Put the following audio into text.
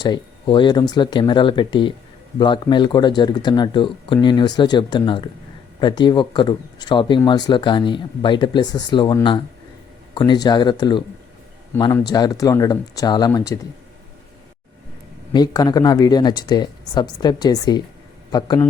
OYO రూమ్స్లో కెమెరాలు పెట్టి blackmail కూడా జరుగుతున్నట్టు కొన్ని న్యూస్లో చెబుతున్నారు. ప్రతి ఒక్కరూ షాపింగ్ మాల్స్లో కానీ బయట ప్లేసెస్లో ఉన్న కొన్ని జాగ్రత్తలు మనం జాగ్రత్తలో ఉండడం చాలా మంచిది. మీకు కనుక నా వీడియో నచ్చితే సబ్స్క్రైబ్ చేసి పక్కన.